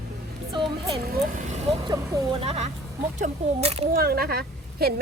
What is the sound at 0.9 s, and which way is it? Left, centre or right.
Speech, right.